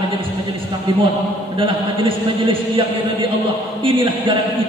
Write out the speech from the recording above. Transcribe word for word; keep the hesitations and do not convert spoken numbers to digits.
Majelis-majelis taklimon adalah majelis-majelis yang diridhai Allah. Inilah jalan kita.